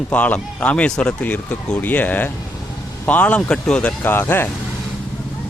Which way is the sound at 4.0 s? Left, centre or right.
Left.